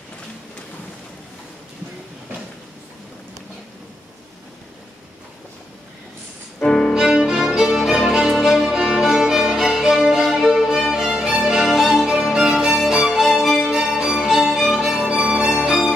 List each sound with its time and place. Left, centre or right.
6.6 s music: centre
6.9 s music: centre
10.9 s music: centre
15.0 s music: centre